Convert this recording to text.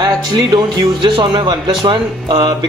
I actually don't use this on my OnePlus One.